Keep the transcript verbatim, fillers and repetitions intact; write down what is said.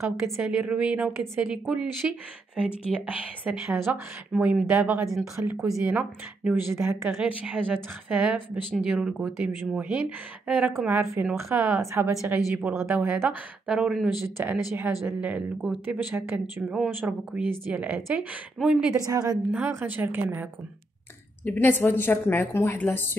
وكتسالي الروينه وكتسالي كل شيء، فهذيك هي أحسن حاجة. المهم دابا غادي ندخل الكوزينة نوجد هكا غير شي حاجات خفاف باش نديروا ال goûter مجموعين. راكم عارفين واخا صحاباتي غيجيبوا الغدا وهذا ضروري نوجد حتى أنا شي حاجة لل goûter باش هكا نتجمعوا ونشربوا كويس ديال اتاي. المهم اللي درتها غاد النهار غنشاركها معكم. البنات بغيت نشارك معكم واحد.